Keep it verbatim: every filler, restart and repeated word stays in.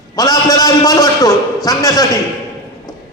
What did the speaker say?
मला आपल्याला अभिमान वाटतो सांगण्यासाठी.